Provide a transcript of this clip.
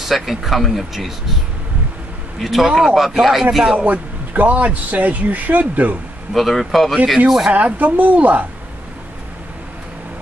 Second coming of Jesus. You're talking about the ideal. I'm talking about what God says you should do. Well, the Republicans... If you have the moolah.